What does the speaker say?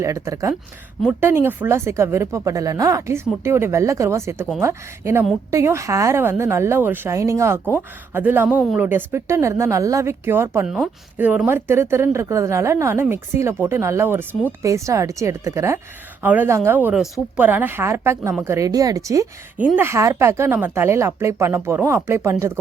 எடுத்திருக்கேன். முட்டை நீங்கள் ஃபுல்லாக சேர்க்க விருப்பப்படலைன்னா அட்லீஸ்ட் முட்டையோட வெள்ளை கருவாக சேர்த்துக்கோங்க. ஏன்னா முட்டையும் ஹேரை வந்து நல்ல ஒரு ஷைனிங்காக ஆக்கும். அதுவும் இல்லாமல் உங்களுடைய ஸ்பிட்டன் இருந்தால் நல்லாவே க்யூர் பண்ணும். இது ஒரு மாதிரி திரு திருன்னு இருக்கிறதுனால நான் மிக்சியில் போட்டு நல்லா ஒரு ஸ்மூத் பேஸ்ட்டாக அடித்து எடுத்துக்கிறேன். அவ்வளோதாங்க, ஒரு சூப்பரான ஹேர் பேக் நமக்கு ரெடி ஆகிடுச்சு. இந்த ஹேர் பேக்கை நம்ம தலையில் அப்ளை பண்ண போகிறோம். அப்ளை பண்ணுறதுக்கு